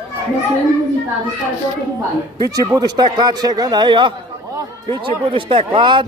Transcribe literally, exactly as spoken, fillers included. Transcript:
Mostrando resultados para Toca do Vale. Pitbull dos teclados chegando aí, ó. Pitbull dos teclados.